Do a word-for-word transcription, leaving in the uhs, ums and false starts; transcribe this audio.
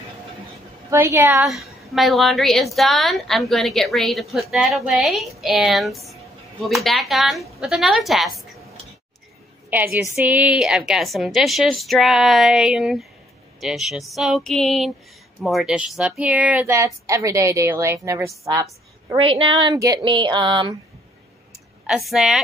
But yeah, my laundry is done. I'm going to get ready to put that away, and we'll be back on with another task. As you see, I've got some dishes drying, dishes soaking, more dishes up here. That's everyday daily life, never stops. But right now I'm getting me um, a snack.